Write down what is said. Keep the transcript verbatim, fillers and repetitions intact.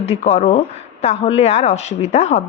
করো তাহলে আর অসুবিধা হবে।